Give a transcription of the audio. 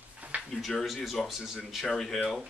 New Jersey. His office is in Cherry Hill.